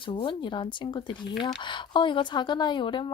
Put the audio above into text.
좋은 이런 친구들이에요. 이거 작은 아이 오랜만에.